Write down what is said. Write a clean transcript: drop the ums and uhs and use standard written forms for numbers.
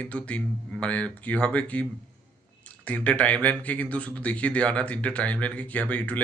কিন্তু মানে কীভাবে কি তিনটে টাইমলাইনকে কিন্তু শুধু দেখিয়ে দেওয়া না, তিনটে টাইমলাইনকে কীভাবে ইউটিলাইজ।